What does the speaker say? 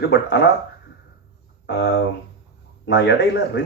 But ஆனால் நான் இடையில.